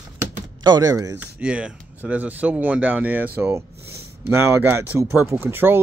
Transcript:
Oh, there it is. Yeah. So there's a silver one down there. So now I got two purple controllers.